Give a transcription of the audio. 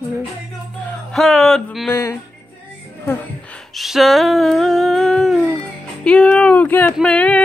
Hard for me. So you get me.